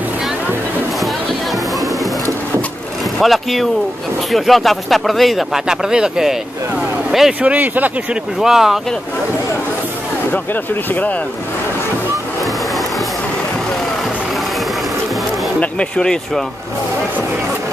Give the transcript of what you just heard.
Olha aqui o senhor João está perdida, pá, está perdida que é. Pera chouriço, olha aqui o chouriço para o João. O João quer o chouriço grande. Não é comer chouriço, João.